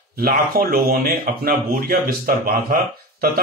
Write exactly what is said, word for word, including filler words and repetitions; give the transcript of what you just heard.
लाखों लोगों ने अपना बोरिया बिस्तर बांधा तथा।